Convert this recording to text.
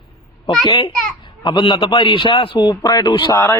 Okay, അപ്പൊ ഇന്നത്തെ പരീക്ഷ സൂപ്പറായിട്ട് ഉഷാറായിട്ട്.